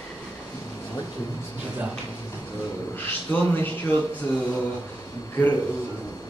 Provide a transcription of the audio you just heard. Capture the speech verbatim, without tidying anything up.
Да. Что насчет э,